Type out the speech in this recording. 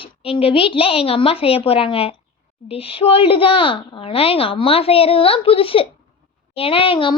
எங்கள் வீட்டில் எங்கள் அம்மா செய்ய போகிறாங்க. டிஷ் ஓல்டு தான், ஆனால் எங்கள் அம்மா செய்கிறது தான் புதுசு. ஏன்னா எங்கள் அம்மா.